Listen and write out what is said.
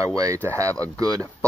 Way to have a good